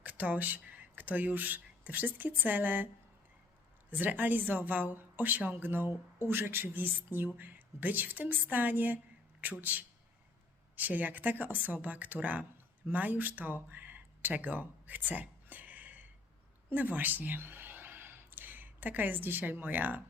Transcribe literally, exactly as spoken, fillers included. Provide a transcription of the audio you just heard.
Ktoś, kto już te wszystkie cele zrealizował, osiągnął, urzeczywistnił, być w tym stanie, czuć się jak taka osoba, która ma już to, czego chce. No właśnie. Taka jest dzisiaj moja.